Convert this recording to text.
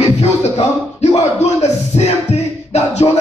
Refuse to come, you are doing the same thing that Jonah.